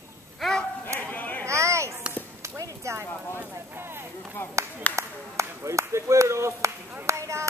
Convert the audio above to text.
Out. Nice. Way to dive on him. I like that. Way to stick with it, Austin. All right,